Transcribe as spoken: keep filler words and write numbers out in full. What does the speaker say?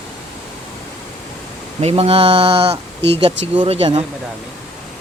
May mga igat siguro dyan, no? Ay, madami.